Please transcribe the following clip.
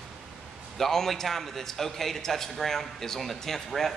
The only time that it's okay to touch the ground is on the 10th rep.